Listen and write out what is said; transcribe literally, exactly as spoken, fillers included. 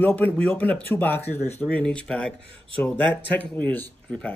We opened we opened up two boxes. There's three in each pack, so that technically is three packs.